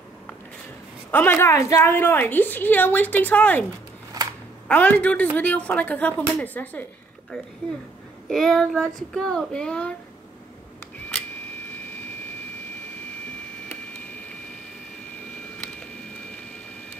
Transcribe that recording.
Oh my gosh, Diamond On. You see, I'm wasting time. I want to do this video for like a couple minutes. That's it. All right, here. And let's go, man.